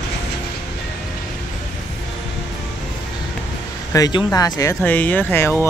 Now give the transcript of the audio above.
Thì chúng ta sẽ thi theo.